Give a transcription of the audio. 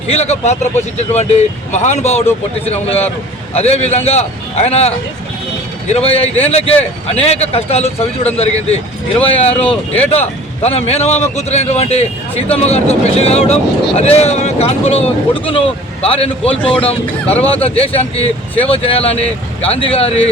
కీలక పాత్ర పోషించినటువంటి మహానుభావుడు పొట్టి శ్రీరాములు గారు. అదేవిధంగా ఆయన 25 ఏళ్లకే అనేక కష్టాలు చవిచూడడం జరిగింది. 26వ ఏటా తన మేనమామ కూతురైనటువంటి సీతమ్మ గారితో పెళ్లి కావడం, అదే ఆమె కాన్పులో కొడుకును భార్యను కోల్పోవడం, తర్వాత దేశానికి సేవ చేయాలని గాంధీ గారి.